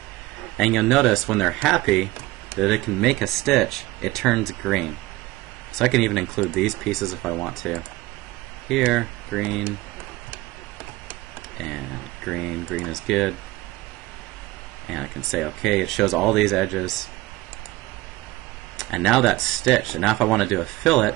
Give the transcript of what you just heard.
And you'll notice when they're happy that it can make a stitch, it turns green. So I can even include these pieces if I want to. Here, green, and green, green is good. And I can say okay, it shows all these edges. And now that's stitched. And now if I want to do a fillet,